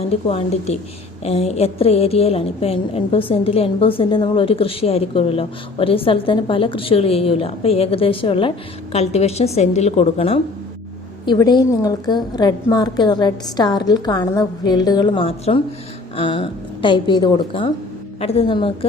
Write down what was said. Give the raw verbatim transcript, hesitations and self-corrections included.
Quantity എത്ര ഏരിയയിലാണ്. ഇപ്പോൾ എൺപത് സെൻറ്റിൽ എൺപത് സെൻറ്റ് നമ്മൾ ഒരു കൃഷിയായിരിക്കുമല്ലോ, ഒരേ സ്ഥലത്ത് തന്നെ പല കൃഷികൾ ചെയ്യുമല്ലോ. അപ്പോൾ ഏകദേശമുള്ള കൾട്ടിവേഷൻ സെൻറ്റിൽ കൊടുക്കണം. ഇവിടെയും നിങ്ങൾക്ക് red mark, red സ്റ്റാറിൽ കാണുന്ന ഫീൽഡുകൾ മാത്രം ടൈപ്പ് ചെയ്ത് കൊടുക്കാം. അടുത്ത് നമുക്ക്.